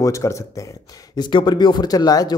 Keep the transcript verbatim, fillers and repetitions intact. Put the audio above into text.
Watch कर सकते हैं। इसके ऊपर भी ऑफर चल रहा है जो।